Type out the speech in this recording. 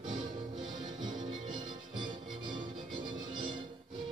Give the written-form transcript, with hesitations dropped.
(no speech)